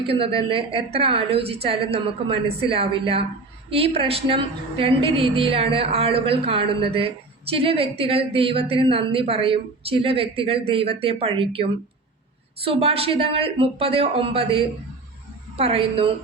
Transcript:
സംഭവിക്കുന്നതെന്ന് എത്ര ആലോചിച്ചാലും നമുക്ക് മനസ്സിലാവില്ല. ഈ പ്രശ്നം രണ്ട് രീതിയിലാണ് ആളുകൾ കാണുന്നത്. ചില വ്യക്തികൾ ദൈവത്തിന് നന്ദി പറയും, ചില വ്യക്തികൾ ദൈവത്തെ പഴിക്കും. സുഭാഷിതങ്ങൾ 30:9 പറയുന്നു.